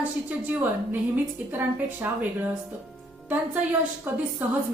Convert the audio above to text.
राशीचे जीवन नेहमीच इतरांपेक्षा वेगळं असतं. त्यांचं यश कधी सहज.